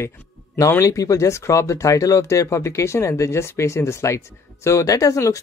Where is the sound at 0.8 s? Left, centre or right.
Left.